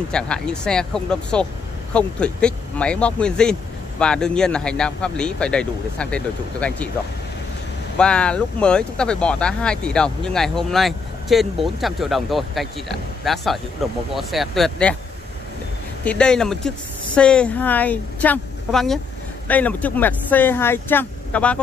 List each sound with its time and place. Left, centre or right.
0.1 s speech: centre
8.0 s speech: centre
16.0 s speech: centre